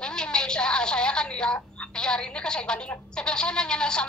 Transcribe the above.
Ini saya kan ya biar ini kan saya bandingkan. Saya bilang saya nanya sama.